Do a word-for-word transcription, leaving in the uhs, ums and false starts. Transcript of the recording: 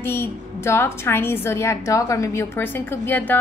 The dog, Chinese zodiac dog, or maybe your person could be a dog.